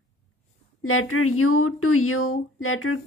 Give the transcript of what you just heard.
Letter U to U, letter